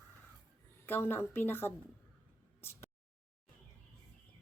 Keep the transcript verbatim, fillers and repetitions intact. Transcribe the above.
Ikaw na ang pinaka.